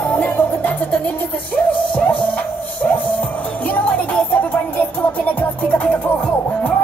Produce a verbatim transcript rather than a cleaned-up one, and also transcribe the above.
날 보고 다쳤던 네 뜻은. You know what it is, I be running this, pull up in a ghost, pick up, pick up, boo hoo.